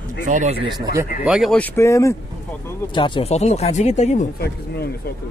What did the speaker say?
Savdosi bersin aka. Boyga qo'shib qo'yaymi? Sotildi. Charchamang. Sotildi. Qanchaga ketdi aka bu? 18 millionga sotildi.